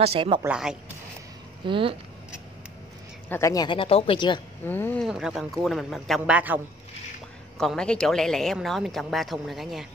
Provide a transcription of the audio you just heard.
Nó sẽ mọc lại. Ừ. Đó, cả nhà thấy nó tốt ghê chưa? Ừ, rau càng cua này mình trồng 3 thùng. Còn mấy cái chỗ lẻ lẻ không nói, mình trồng 3 thùng này cả nhà.